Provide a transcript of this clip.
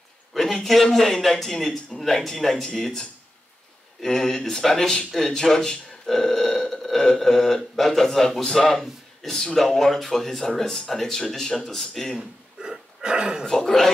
When he came here in 1998, the Spanish judge Baltasar Garzón issued a warrant for his arrest and extradition to Spain for